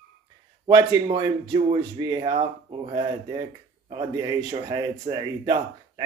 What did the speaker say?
واتي المهم تزوج بيها وهذاك غادي يعيشوا حياة سعيدة.